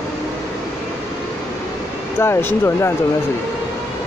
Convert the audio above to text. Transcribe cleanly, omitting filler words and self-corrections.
在新左营站左边驶离。